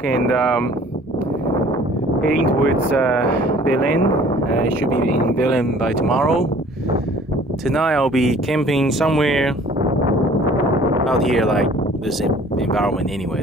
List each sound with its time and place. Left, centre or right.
2.2 s speech: right
3.7 s speech: right
5.5 s speech: centre
7.6 s speech: centre
11.1 s speech: centre